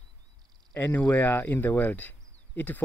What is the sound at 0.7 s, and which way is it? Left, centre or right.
Speech, left.